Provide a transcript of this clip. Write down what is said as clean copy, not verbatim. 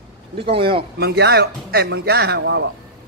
你讲的吼。物件会，物件会还我无？